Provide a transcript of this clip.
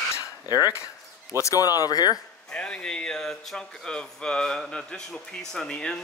Eric, what's going on over here? Adding a chunk of an additional piece on the end.